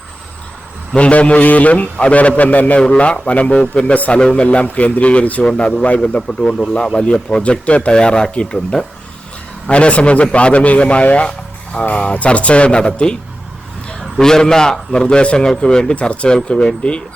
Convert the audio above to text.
മുണ്ടോമൂഴിയിലും അതോടൊപ്പം തന്നെയുള്ള വനം വകുപ്പിന്റെ സ്ഥലവുമെല്ലാം കേന്ദ്രീകരിച്ചുകൊണ്ട് അതുമായി ബന്ധപ്പെട്ടുകൊണ്ടുള്ള വലിയ പ്രൊജക്റ്റ് തയ്യാറാക്കിയിട്ടുണ്ട്. അതിനെ സംബന്ധിച്ച് പ്രാഥമികമായ ചർച്ചകൾ നടത്തി. ഉയർന്ന നിർദ്ദേശങ്ങൾക്ക് വേണ്ടി, ചർച്ചകൾക്ക് വേണ്ടി.